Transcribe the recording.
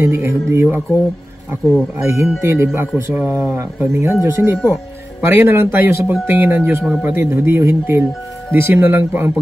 Hindi kay Hudiyo ako, ako ay Hentil, iba ako sa paningin ng Diyos. Hindi po. Pareho na lang tayo sa pagtingin ng Diyos, mga kapatid, Hudiyo, Hentil. The same na lang po ang